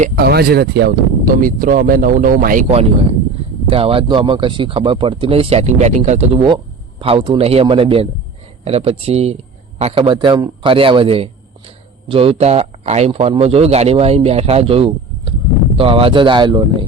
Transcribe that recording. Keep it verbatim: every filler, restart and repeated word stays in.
અવાજ નથી આવતો. તો મિત્રો, અમે નવું નવું માઇક ઓન્યું હોય તે અવાજનું અમે કશી ખબર પડતી નહીં. સેટિંગ બેટિંગ કરતો તો બહુ ફાવતું નહીં અમને બેન. એટલે પછી આખા બધા આમ ફર્યા, બધે જોયું ત્યાં આવીને ફોનમાં જોયું, ગાડીમાં આવીને બેઠા જોયું તો અવાજ જ આવેલો નહીં.